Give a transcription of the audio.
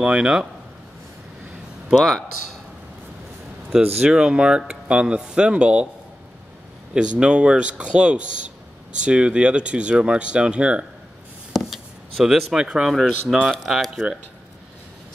Line up, but the zero mark on the thimble is nowhere as close to the other two zero marks down here. So this micrometer is not accurate.